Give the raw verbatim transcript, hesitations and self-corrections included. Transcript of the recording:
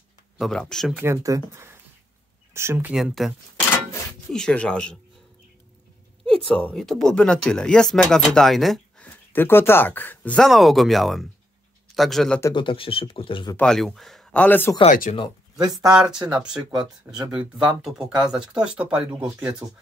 Dobra, przymknięte, przymknięte i się żarzy. I co? I to byłoby na tyle. Jest mega wydajny, tylko tak, za mało go miałem. Także dlatego tak się szybko też wypalił. Ale słuchajcie, no wystarczy na przykład, żeby wam to pokazać. Ktoś to pali długo w piecu.